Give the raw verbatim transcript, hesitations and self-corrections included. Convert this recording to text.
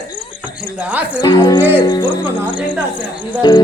இந்த ஆசையெல்லாம் அறவே துறக்கணும்னா. எந்த ஆசை? இந்த.